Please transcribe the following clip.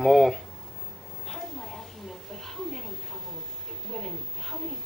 More. Pardon my asking this, but how many couples, women, how many